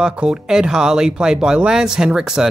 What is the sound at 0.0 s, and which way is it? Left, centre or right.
Speech, centre.